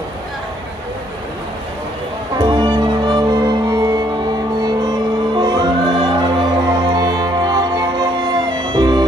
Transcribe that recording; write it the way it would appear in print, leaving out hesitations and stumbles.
(no speech)